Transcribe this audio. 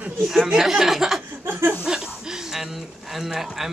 I'm happy and I'm.